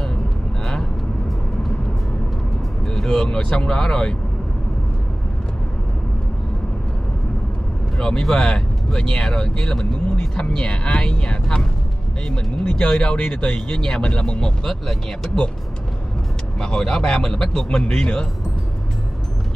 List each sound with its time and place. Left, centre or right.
2.9 s speech: centre
8.0 s speech: centre
12.6 s speech: left
16.5 s speech: centre